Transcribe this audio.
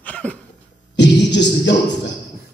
He just a young fella.